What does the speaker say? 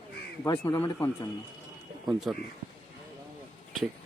বয়স মোটামুটি 55। 55, ঠিক।